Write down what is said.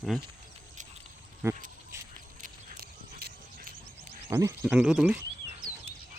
ฮะ ฮะ อันนี้นั่งดูตรงนี้